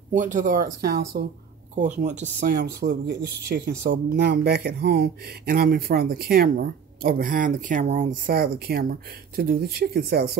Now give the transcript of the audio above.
Went to the Arts Council. Of course, went to Sam's Club to get this chicken. So now I'm back at home and I'm in front of the camera, or behind the camera, on the side of the camera, to do the chicken salad. So